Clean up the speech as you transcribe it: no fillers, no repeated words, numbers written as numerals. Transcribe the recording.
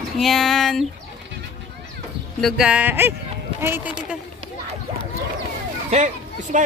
Yan. Lugar. Ay! Ay, ito, ito, ito. Hey, smile.